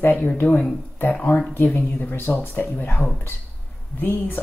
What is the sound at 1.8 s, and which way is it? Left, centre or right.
Speech, left.